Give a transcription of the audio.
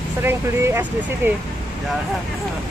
Sering beli es di sini? Jarang.